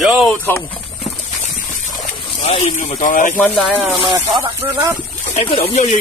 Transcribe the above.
Vô thùng. Quá im luôn mà con ơi. Một mình này mà khó bắt nó lắm. Em có đụng vô gì?